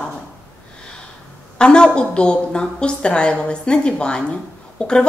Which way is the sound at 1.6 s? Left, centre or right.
Centre.